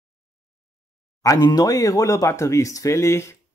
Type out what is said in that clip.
Eine neue Rollerbatterie ist fällig.